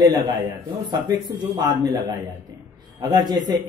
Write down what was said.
लगाए जाते हैं और सफिक्स जो बाद में लगाए जाते हैं। अगर जैसे